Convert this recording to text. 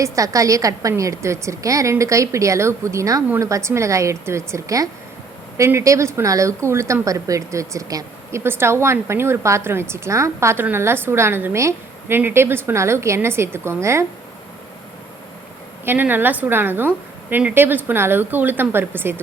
தக்காளியை கட் பண்ணி எடுத்து வச்சுருக்கேன். 2 கைப்பிடி அளவு புதினா, 3 பச்சை மிளகாய் எடுத்து வச்சுருக்கேன். 2 டேபிள் ஸ்பூன் அளவுக்கு உளுத்தம் பருப்பு எடுத்து வச்சுருக்கேன். இப்போ ஸ்டவ் ஆன் பண்ணி ஒரு பாத்திரம் வச்சுக்கலாம். பாத்திரம் நல்லா சூடானதுமே 2 டேபிள் ஸ்பூன் அளவுக்கு எண்ணெய் சேர்த்துக்கோங்க. எண்ணெய் நல்லா சூடானதும் 2 டேபிள் ஸ்பூன் அளவுக்கு உளுத்தம் பருப்பு சேர்த்து.